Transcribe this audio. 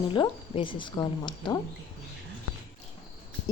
వేసేసుకోవాలి మొత్తం.